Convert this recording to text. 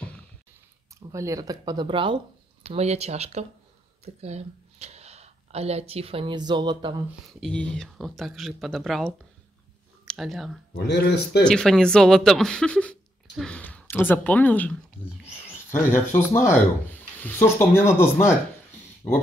Валера так подобрал. Моя чашка такая а-ля Тиффани с золотом. И вот так же подобрал а-ля Валера эстет. Тиффани с золотом. Запомнил же? Я все знаю. Все, что мне надо знать.